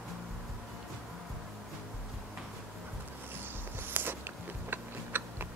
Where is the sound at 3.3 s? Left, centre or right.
Right.